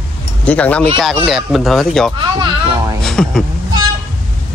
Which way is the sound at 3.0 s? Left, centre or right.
Centre.